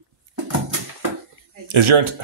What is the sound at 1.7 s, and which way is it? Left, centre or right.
Speech, right.